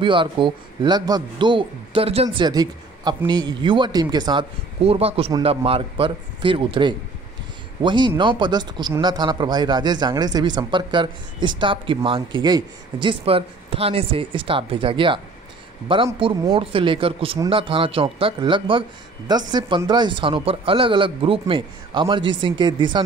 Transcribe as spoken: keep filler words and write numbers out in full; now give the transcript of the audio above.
रविवार को लगभग दो दर्जन से अधिक अपनी युवा टीम के साथ कोरबा कुसमुंडा मार्ग पर फिर उतरे। वहीं नौ पदस्थ कुसमुंडा थाना प्रभारी राजेश जांगड़े से भी संपर्क कर स्टाफ की मांग की गई, जिस पर थाने से स्टाफ भेजा गया। बरमपुर मोड़ से लेकर कुसमुंडा थाना चौक तक लगभग दस से पंद्रह स्थानों पर अलग अलग ग्रुप में अमरजीत सिंह के दिशा।